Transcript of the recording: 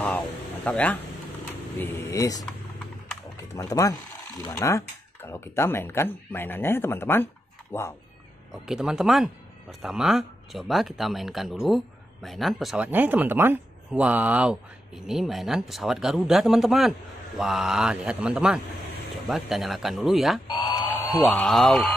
Wow, mantap ya. Bis. Oke teman-teman, gimana kalau kita mainkan mainannya ya teman-teman? Wow. Oke teman-teman, pertama coba kita mainkan dulu mainan pesawatnya ya teman-teman. Wow, ini mainan pesawat Garuda teman-teman. Wah, lihat teman-teman. Coba kita nyalakan dulu ya. Wow.